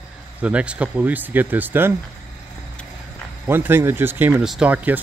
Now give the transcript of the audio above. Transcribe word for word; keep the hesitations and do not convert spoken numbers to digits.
the next couple of weeks to get this done. One thing that just came into stock yesterday.